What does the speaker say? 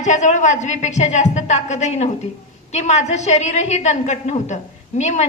माझ्याजवळ वाजवीपेक्षा जास्त ताकदही नव्हती की माझं शरीरही दणकट नव्हतं. मी.